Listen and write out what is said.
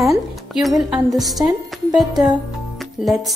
And you will understand better. Let's